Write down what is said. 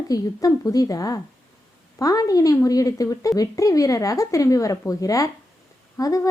யுத்தம் புதிதா? பாண்டியனை முறியடித்துவிட்டு வெற்றி வீரராக திரும்பி வரப்போகிறார். அது.